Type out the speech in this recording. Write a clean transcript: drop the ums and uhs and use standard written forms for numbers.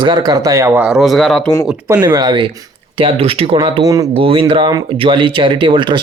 रोजगार करता यावा, रोजगारातून उत्पन्न मिळावे, त्या दृष्टिकोनातून गोविंदराम jolly charitable trust.